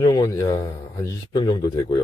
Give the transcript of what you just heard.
용은 야, 한 20평 정도 되고요.